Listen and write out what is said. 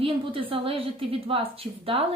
Він буде залежати від вас, чи вдалий.